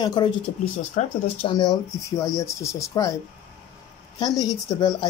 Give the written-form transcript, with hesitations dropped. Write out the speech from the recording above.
I encourage you to please subscribe to this channel if you are yet to subscribe. Kindly hit the bell.